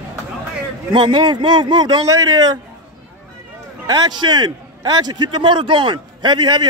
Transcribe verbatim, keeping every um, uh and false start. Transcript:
Come on, move, move, move. Don't lay there. Action. Action. Keep the motor going. Heavy, heavy.